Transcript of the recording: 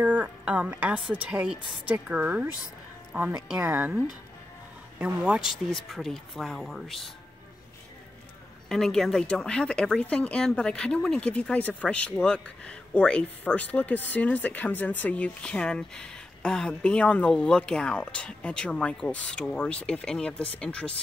Acetate stickers on the end, and watch these pretty flowers. And again, they don't have everything in, but I kind of want to give you guys a fresh look or a first look as soon as it comes in so you can be on the lookout at your Michael's stores if any of this interests